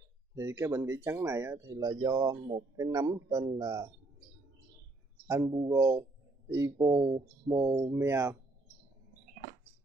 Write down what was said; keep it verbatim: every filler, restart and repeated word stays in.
Thì cái bệnh gỉ trắng này á, thì là do một cái nấm tên là Albugo ipomea.